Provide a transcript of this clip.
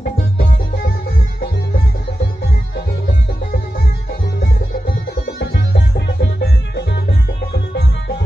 (no speech)